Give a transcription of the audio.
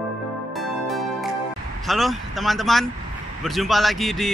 Halo teman-teman, berjumpa lagi di